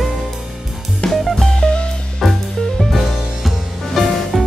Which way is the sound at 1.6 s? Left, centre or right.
Left.